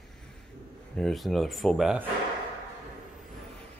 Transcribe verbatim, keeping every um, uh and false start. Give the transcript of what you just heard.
Here's another full bath.